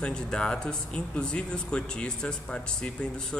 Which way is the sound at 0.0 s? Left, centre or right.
Centre.